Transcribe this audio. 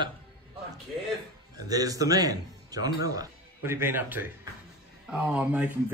Hi, Kev. And there's the man, John Miller. What have you been up to? Oh, I'm making